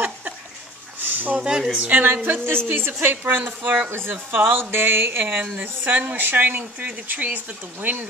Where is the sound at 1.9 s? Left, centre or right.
Right.